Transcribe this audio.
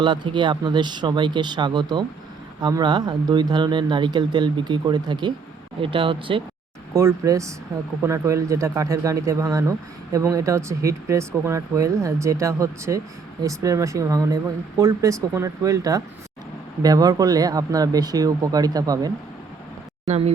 থেকে আপনাদের সবাইকে স্বাগত। আমরা দুই ধরনের নারিকেল তেল বিক্রি করে থাকি। এটা হচ্ছে cold press coconut oil, যেটা কাঠের গাড়িতে ভাঙানো, এবং এটা হচ্ছে hit press coconut oil, যেটা হচ্ছে স্প্রে মেশিনে ভাঙানো। এবং cold press coconut অয়েলটা ব্যবহার করলে আপনারা বেশি উপকারিতা পাবেন। আমি।